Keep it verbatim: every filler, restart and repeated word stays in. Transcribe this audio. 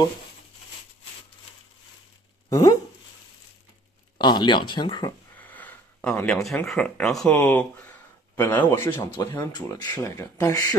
嗯，啊，两千克，啊，两千克。然后本来我是想昨天煮了吃来着，但是。